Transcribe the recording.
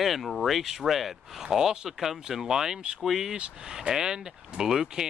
And race red. Also comes in lime squeeze and blue can.